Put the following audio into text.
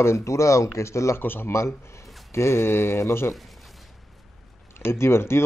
Aventura, aunque estén las cosas mal, que no sé, es divertido.